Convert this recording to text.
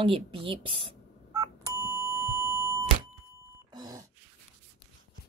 It beeps.